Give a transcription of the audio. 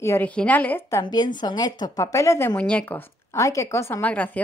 Y originales también son estos papeles de muñecos. ¡Ay, qué cosa más graciosa!